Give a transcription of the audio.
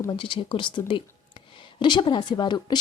మంచి చేకూరుస్తుంది. వృషభ రాశి వారు.